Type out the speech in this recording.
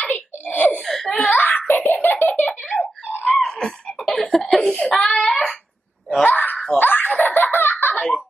Aí.